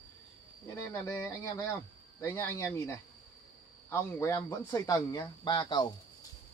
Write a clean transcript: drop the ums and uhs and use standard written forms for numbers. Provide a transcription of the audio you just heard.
Thế nên là đây anh em thấy không? Đây nhá, anh em nhìn này. Ong của em vẫn xây tầng nhá, ba cầu.